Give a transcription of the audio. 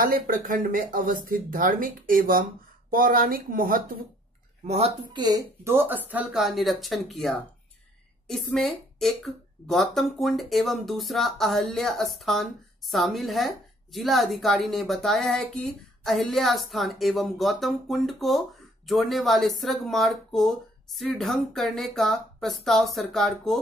प्रखंड में अवस्थित धार्मिक एवं पौराणिक महत्व के दो स्थल का निरीक्षण किया। इसमें एक गौतम कुंड एवं दूसरा अहिल्या स्थान शामिल है। जिला अधिकारी ने बताया है कि अहिल्या स्थान एवं गौतम कुंड को जोड़ने वाले सड़क मार्ग को श्रीढंग करने का प्रस्ताव सरकार को।